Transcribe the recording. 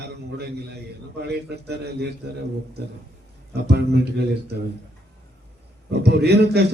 ಯಾರು ನೋಡಂಗಿಲ್ಲ. ಏನೋ ಬಾಡಿಗೆ ಕಟ್ತಾರೆ, ಅಲ್ಲಿ ಇರ್ತಾರೆ, ಹೋಗ್ತಾರೆ. ಅಪಾರ್ಟ್ಮೆಂಟ್ಗಳಿರ್ತವೆ. ಪಾಪ ಅವ್ರು ಏನೋ ಕಷ್ಟ.